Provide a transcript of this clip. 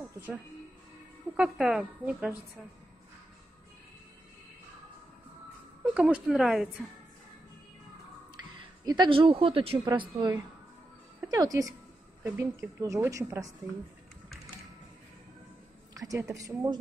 Вот уже, ну, как-то, мне кажется, ну, кому что нравится. И также уход очень простой. Хотя вот есть кабинки тоже очень простые. Хотя это все можно.